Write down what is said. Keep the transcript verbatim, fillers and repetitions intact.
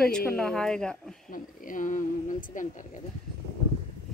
పెంచుకున్నాం హాయిగా. మంచిది అంటారు కదా.